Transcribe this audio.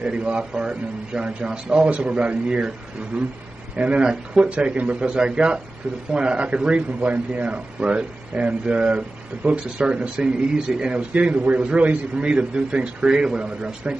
Eddie Lockhart and Johnny Johnson, all this over about a year. Mm-hmm. And then I quit taking because I got to the point I could read from playing piano. Right. And the books are starting to seem easy, and it was getting to where it was real easy for me to do things creatively on the drums, think.